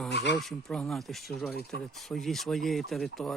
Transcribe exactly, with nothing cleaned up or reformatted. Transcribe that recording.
Зовсім прогнати з чужої території, зі своєї території.